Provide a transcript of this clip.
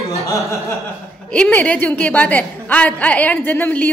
इमे रे जूं के बात है। आ जन्म लियो।